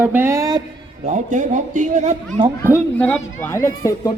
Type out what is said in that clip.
เมตร เราเจอของจริงแล้วครับ น้องพึ่งนะครับ หมายเลข10ตัว